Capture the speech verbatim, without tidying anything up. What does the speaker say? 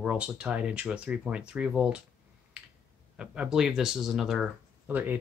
We're also tied into a three point three volt. I, I believe this is another, another eight.